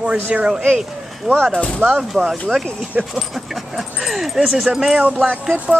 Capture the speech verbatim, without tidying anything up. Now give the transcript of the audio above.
Four zero eight. What a love bug. Look at you. This is a male black pit bull.